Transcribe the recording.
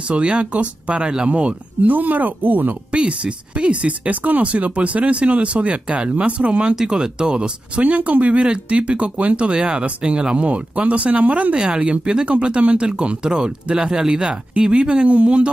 Zodiacos para el amor. Número 1. Piscis. Piscis es conocido por ser el signo del zodiacal más romántico de todos. Sueñan con vivir el típico cuento de hadas en el amor. Cuando se enamoran de alguien, pierden completamente el control de la realidad y viven en un mundo